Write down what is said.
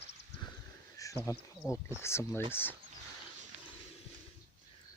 Şu an otlu kısımdayız.